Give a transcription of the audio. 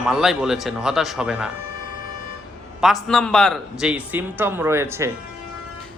আল্লাহ বলেছেন হতাশ হবে না। 5 নাম্বার যেই সিমটম রয়েছে,